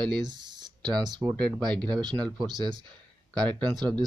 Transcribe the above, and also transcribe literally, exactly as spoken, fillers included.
Is transported by gravitational forces. Correct answer of this.